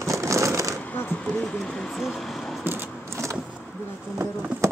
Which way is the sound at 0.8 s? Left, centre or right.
Left.